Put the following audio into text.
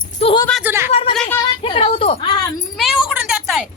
तू हो बाजूला. तुला काय वाटतं? इकडं होतो. हा, मी उघडून देत आहे.